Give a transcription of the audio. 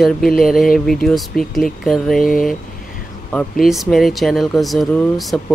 भी ले रहे हैं, वीडियोस भी क्लिक कर रहे हैं। और प्लीज़ मेरे चैनल को ज़रूर सपोर्ट।